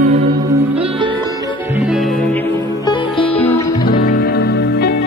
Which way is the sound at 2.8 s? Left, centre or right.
Centre.